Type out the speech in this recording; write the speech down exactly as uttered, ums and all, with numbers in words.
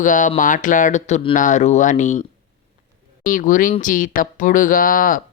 మాట్లాడుతున్నారు అని, నీ గురించి తప్పుడుగా.